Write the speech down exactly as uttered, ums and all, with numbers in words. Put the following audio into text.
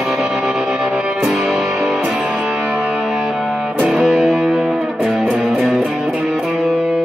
(no speech)